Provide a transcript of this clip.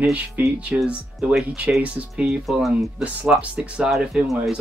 Niche features, the way he chases people and the slapstick side of him where he's